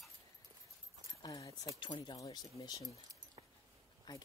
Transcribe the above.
It's like $20 admission, I